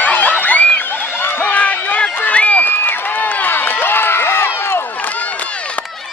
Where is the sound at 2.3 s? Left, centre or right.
Left.